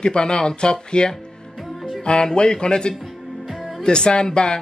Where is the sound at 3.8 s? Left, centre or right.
Left.